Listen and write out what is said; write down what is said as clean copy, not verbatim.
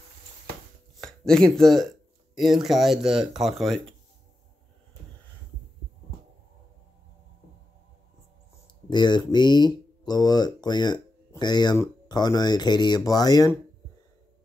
This is the inside the cockroach. There's me, Laura, Grant, Sam, Connor, and Katie, and Brian.